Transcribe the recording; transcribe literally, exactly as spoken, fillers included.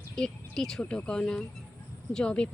একটি ছোট কণা যবে।